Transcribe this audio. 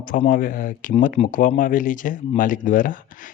કિંમત મૂકવામાં આવેલી છે માલિક દ્વારા.